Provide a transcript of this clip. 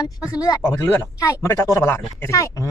มันคือเลือด อ๋อมันคือเลือดเหรอ ใช่ มันเป็นตัวสัตว์ประหลาดเหรอลูก ใช่